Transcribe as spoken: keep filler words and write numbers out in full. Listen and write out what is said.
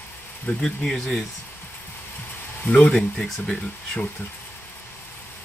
The good news is loading takes a bit shorter.